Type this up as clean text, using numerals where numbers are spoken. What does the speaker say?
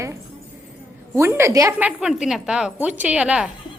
ఉండు, దీపం పెట్టుకుని తినేస్తా, పూజ చేయాలా?